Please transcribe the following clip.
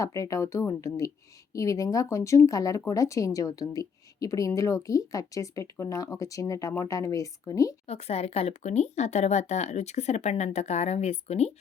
Separate అవుతూ ఉంటుంది. ఈ విధంగా కొంచెం కలర్ కూడా చేంజ్ అవుతుంది. ఇప్పుడు ఇందులోకి కట్ చేసి పెట్టుకున్న ఒక చిన్న టమోటాను వేసుకుని ఒకసారి కలుపుకుని ఆ తర్వాత రుచికి సరిపడినంత కారం వేసుకుని.